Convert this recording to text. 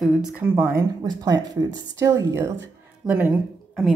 Foods combined with plant foods still yield limiting amino